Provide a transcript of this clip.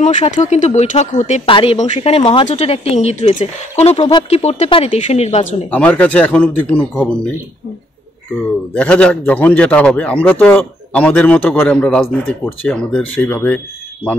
সাথেও কিন্তু বৈঠক হতে পারে এবং সেখানে মহাজোটের একটা ইঙ্গিত রয়েছে, কোনো প্রভাব কি পড়তে পারে দেশের নির্বাচনে? আমার কাছে এখন অবধি কোনো খবর নেই, তো দেখা যাক যখন যেটা হবে। আমরা তো আমাদের মতো করে আমরা রাজনীতি করছি, আমাদের সেইভাবে।